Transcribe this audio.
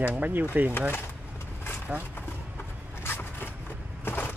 Nhận bao nhiêu tiền thôi. Đó.